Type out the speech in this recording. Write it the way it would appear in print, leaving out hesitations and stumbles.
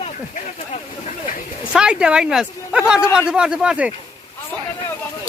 সাইডটা বাইন মাছ। ওই পারছে পারছে পারছে পারছে।